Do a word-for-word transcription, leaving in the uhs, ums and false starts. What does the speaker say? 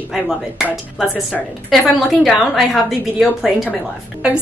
I love it, but let's get started. If I'm looking down, I have the video playing to my left. I'm